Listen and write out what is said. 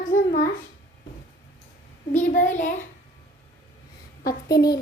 Kulaklığım var. Bir böyle. Bak deneyelim.